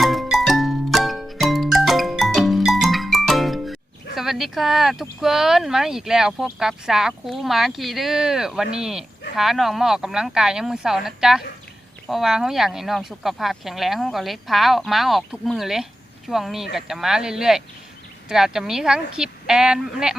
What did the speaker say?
สวัสดีค่ะทุกคนมาอีกแล้วพบกับสาคูหมาขี้ดื้อวันนี้พาน้องมาออกกำลังกายยามมื้อเช้านะจ๊ะ เพราะว่าเขาอยากให้น้องสุขภาพแข็งแรงเขาก็เลยพามาออกทุกมื้อเลย ช่วงนี้ก็จะมาเรื่อยๆก็จะมีทั้งคลิปแอนแนะ